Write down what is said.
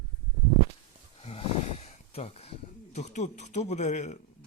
Так. То хто буде?